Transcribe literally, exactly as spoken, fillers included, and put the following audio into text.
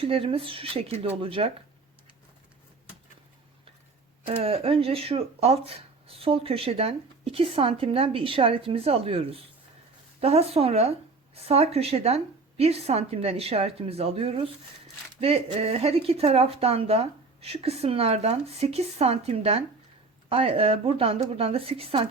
Ölçülerimiz şu şekilde olacak. Ee, önce şu alt sol köşeden iki santimden bir işaretimizi alıyoruz. Daha sonra sağ köşeden bir santimden işaretimizi alıyoruz. Ve e, her iki taraftan da şu kısımlardan sekiz santimden, buradan da buradan da sekiz santim.